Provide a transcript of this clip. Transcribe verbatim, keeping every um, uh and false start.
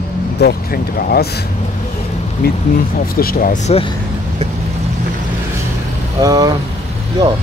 Und auch kein Gras mitten auf der Straße. Äh, ja.